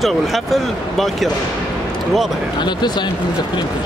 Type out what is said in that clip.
الحفل باكرا الواضح يعني. على 9 يمكن مقفلين كل.